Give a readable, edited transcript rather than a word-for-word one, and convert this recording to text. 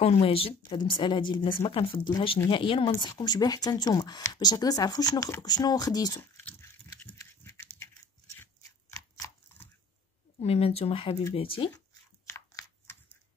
واجد. هاد المسألة ديال البنات ما كنفضلهاش نهائيا وما ننصحكمش بها حتى نتوما، باش هكذا تعرفوا شنو خديتو. المهم نتوما حبيباتي.